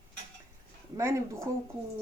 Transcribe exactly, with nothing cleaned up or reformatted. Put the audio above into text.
У мене в духовку.